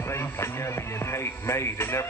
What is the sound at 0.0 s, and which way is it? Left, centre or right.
Music, left.